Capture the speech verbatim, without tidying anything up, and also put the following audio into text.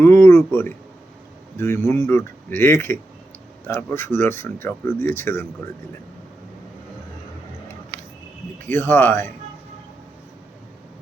উপরে দুই মুন্ড রেখে তারপর সুদর্শন চক্র দিয়ে ছেদন করে দিলেন। কি হয়?